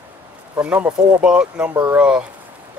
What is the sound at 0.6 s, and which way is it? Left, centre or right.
Speech, right.